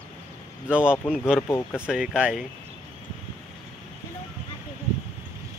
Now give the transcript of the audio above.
जाऊ आपण घर पाहू कसं आहे काय आहे.